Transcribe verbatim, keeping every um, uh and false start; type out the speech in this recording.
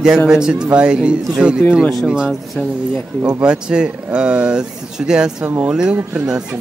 Видях вече два или, две или три момичета. Имаш, ама аз до сега не видях един. Обаче, а, се чудя, аз това мога ли да го пренасям?